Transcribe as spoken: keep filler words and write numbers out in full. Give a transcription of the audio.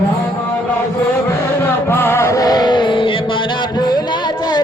रामाला शोभेल फार. हे पाना फुलाचा.